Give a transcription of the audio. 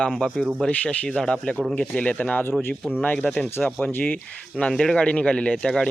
आंबा, पेरू बरीचशी अशी झाडं आपल्याकडून घेतलेली आहेत आणि आज रोजी पुन्हा एकदा त्यांचं आपण जी नांदेड गाडी निघालेली आहे त्या गाडी.